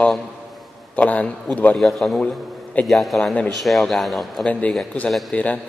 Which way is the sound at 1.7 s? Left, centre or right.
Centre.